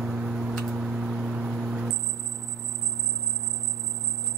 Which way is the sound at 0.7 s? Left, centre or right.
Centre.